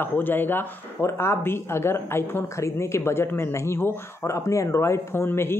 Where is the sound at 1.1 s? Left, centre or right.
Left.